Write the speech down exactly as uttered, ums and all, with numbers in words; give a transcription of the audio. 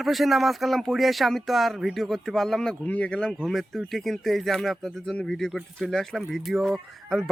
তারপর সে নামাজ কালাম পড়ে এসে আমি তো আর ভিডিও করতে পারলাম না, ঘুমিয়ে গেলাম। ঘুমের তো উঠে কিন্তু এই যে আমি আপনাদের জন্য ভিডিও করতে চলে আসলাম। ভিডিও আমি।